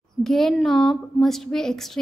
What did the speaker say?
Gain knob must be extremely